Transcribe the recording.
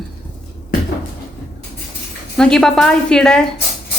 നോക്കി പാപ്പ, ഐസിയുടെ.